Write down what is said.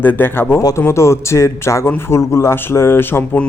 দেখাবো। প্রথমত হচ্ছে ড্রাগন ফুলগুলো আসলে সম্পূর্ণ।